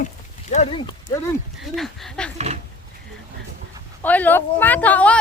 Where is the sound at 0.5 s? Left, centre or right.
Left.